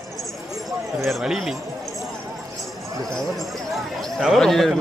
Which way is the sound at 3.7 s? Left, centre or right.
Centre.